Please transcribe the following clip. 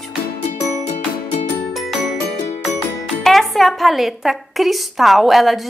Essa é a paleta Cristal, ela é de